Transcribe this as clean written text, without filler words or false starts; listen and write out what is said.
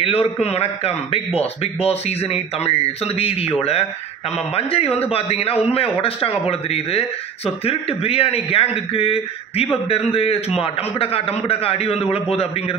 எல்லோருக்கும் வணக்கம். Bigg Boss season 8 Tamil. So இந்த வீடியோவில் நம்ம மஞ்சரி வந்து பார்த்தீங்கன்னா உண்மையை உடச்சிட்டாங்க போல தெரியுது. ஸோ திருட்டு பிரியாணி கேங்குக்கு தீபக்கிட்ட இருந்து சும்மா டமுக்கு டக்கா டமுக்கு டக்கா அடி வந்து உழப்போகுது அப்படிங்கிறது.